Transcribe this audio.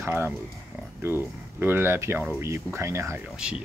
ထားတာမဟုတ်ဘူး။သူလွတ်လပ်ဖြစ်အောင်လို့ရေကူးခိုင်းတဲ့ဟာတွေတော့ရှိ။